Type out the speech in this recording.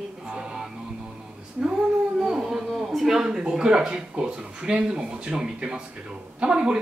ですよね。ああ、 No no no ですね。 No no no。違うんですか？僕ら結構そのフレンズももちろん見てますけど、たまにホリ